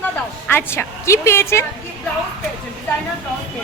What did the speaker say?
আচ্ছা, কি পেয়েছেন? ব্লাউজ পেয়েছেন, ডিজাইনার ব্লাউজ।